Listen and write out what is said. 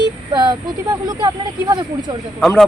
প্রতিভাগুলোকে আপনারা কিভাবে পরিচর্যা করেন? আমরা।